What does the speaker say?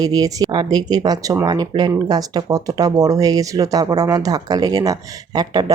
দিয়েছি। আর দেখতেই পাচ্ছ মানি প্ল্যান্ট গাছটা কতটা বড় হয়ে গেছিলো। তারপর আমার ধাক্কা লেগে না একটা।